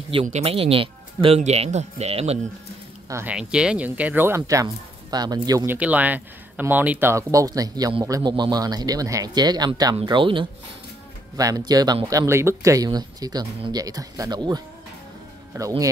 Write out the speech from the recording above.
Dùng cái máy nghe nhạc đơn giản thôi để mình hạn chế những cái rối âm trầm, và mình dùng những cái loa monitor của Bose này, dòng 101mm này để mình hạn chế cái âm trầm rối nữa. Và mình chơi bằng một cái âm ly bất kỳ mọi người, chỉ cần vậy thôi là đủ rồi, đủ nghe.